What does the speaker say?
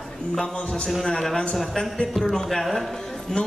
Vamos a hacer una alabanza bastante prolongada. No.